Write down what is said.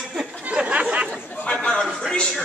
I'm pretty sure.